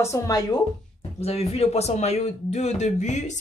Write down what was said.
Poisson mayo. Vous avez vu le poisson mayo de début.